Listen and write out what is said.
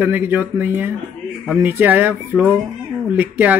करने की जरूरत नहीं है। अब नीचे आया फ्लो लिख के आ।